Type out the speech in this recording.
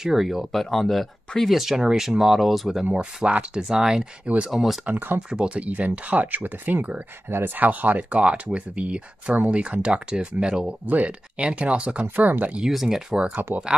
But on the previous generation models with a more flat design, it was almost uncomfortable to even touch with a finger, and that is how hot it got with the thermally conductive metal lid. And can also confirm that using it for a couple of